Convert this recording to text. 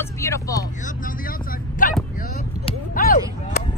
It's beautiful. Yep, now the outside. Go. Yep. Oh.